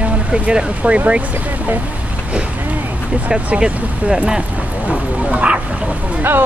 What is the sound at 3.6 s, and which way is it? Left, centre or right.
Speech, centre.